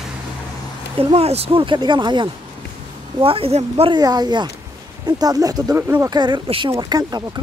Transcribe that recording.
Ilmaha iskuulka dhiganahayana waa idin baryayaa, intaad lix toddoba cunuga ka yaryar dhasheen, warkan qabo.